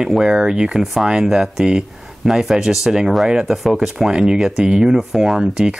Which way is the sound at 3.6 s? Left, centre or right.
Centre.